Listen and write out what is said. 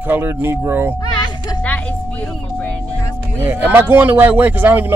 Colored Negro. That is beautiful, Brandon. Yeah. Am I going the right way? Because I don't even know.